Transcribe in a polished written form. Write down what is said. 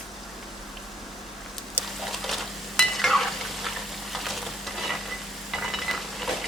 (no speech)